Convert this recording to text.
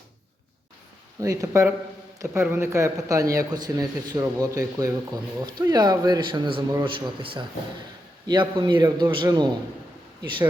Ну і тепер виникає питання, як оцінити цю роботу, яку я виконував. То я вирішив не заморочуватися. Я поміряв довжину і ширину.